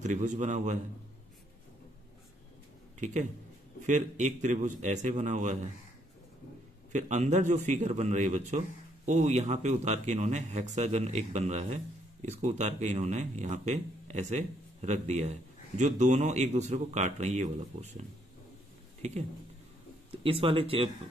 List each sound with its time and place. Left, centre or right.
0.0 s a man's voice: right
3.0 s a man's voice: right
6.9 s a man's voice: right
19.0 s a man's voice: right